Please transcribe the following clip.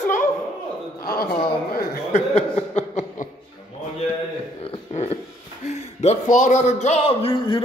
No? Oh, man. Come on, yeah. That part of the job, you.